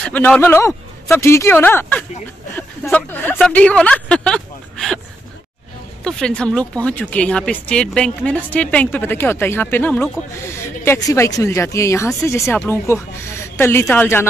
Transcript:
Normal हो, सब ठीक ही हो ना? सब ठीक हो ना? तो फ्रेंड्स हम लोग पहुंच चुके हैं यहाँ पे स्टेट बैंक में ना। स्टेट बैंक पे पता क्या होता है, यहाँ पे ना हम लोग को टैक्सी बाइक्स मिल जाती हैं यहाँ से। जैसे आप लोगों को तल्लीताल जाना।